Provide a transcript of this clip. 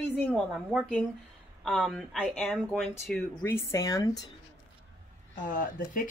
Freezing while I'm working. I am going to resand the